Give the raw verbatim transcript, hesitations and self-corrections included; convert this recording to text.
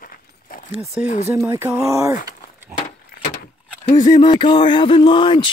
Let's see who's in my car. Who's in my car having lunch?